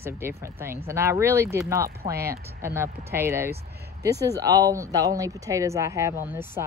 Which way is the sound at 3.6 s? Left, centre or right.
Right.